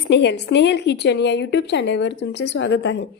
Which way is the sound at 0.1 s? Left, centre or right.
Left.